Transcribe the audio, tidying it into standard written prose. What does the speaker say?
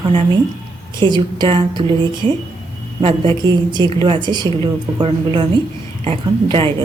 এখন আমি খেজুরটা তুলে রেখে বাদবাকি যেগুলো আছে সেগুলো উপকরণগুলো আমি এখন ড্রাই।